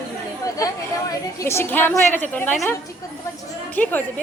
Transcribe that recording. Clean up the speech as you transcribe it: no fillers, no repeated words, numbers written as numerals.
বেশি ঘ্যাম হয়ে গেছে তোর, তাই না? ঠিক হয়েছে।